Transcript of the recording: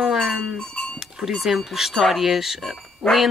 Por exemplo, histórias, lendas.